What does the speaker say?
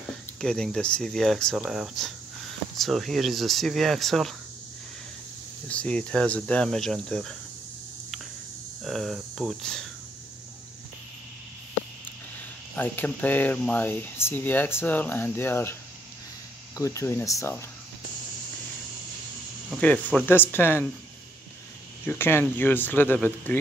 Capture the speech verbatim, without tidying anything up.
Getting the C V axle out. So here is the C V axle. You see it has a damage on the uh, boot. I compare my C V axle and they are good to install. Okay, for this pin you can use a little bit grease.